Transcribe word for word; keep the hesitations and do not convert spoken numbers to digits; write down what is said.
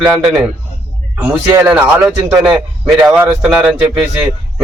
ప్లాంట్ని మూసేయాలనే ఆలోచనతోనే మీరు వ్యవహరిస్తున్నారని చెప్పేసి.